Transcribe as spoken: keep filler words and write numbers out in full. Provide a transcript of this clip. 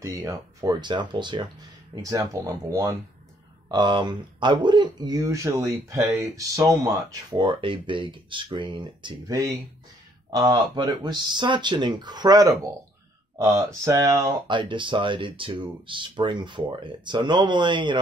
The uh, four examples here. Example number one. Um, I wouldn't usually pay so much for a big screen T V, uh, but it was such an incredible uh, sale, I decided to spring for it. So normally, you know,